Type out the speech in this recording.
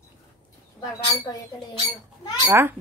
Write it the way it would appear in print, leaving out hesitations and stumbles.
Barranco, ya que le dijeron. ¿Ah?